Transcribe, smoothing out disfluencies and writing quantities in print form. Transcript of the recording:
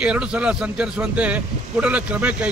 ಎರಡು ಸಲ ಸಂಚರಿಸುವಂತೆ ಕೂಡಲೇ ಕ್ರಮ.